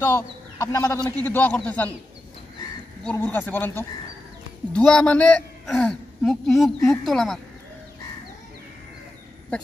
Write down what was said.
তো আপনি আমাদের জন্য কি কি দোয়া করতে চান প্রভুর কাছে বলেন তো? দোয়া মানে মুখ মুখ মুখ তোল আমার।